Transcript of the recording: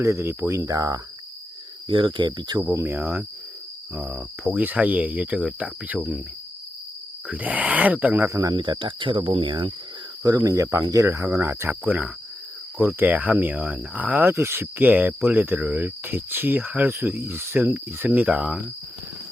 벌레들이 보인다. 이렇게 비춰보면 포기 사이에 이쪽을 딱 비춰보면 그대로 딱 나타납니다. 딱 쳐다보면. 그러면 이제 방제를 하거나 잡거나 그렇게 하면 아주 쉽게 벌레들을 퇴치할 수 있습니다.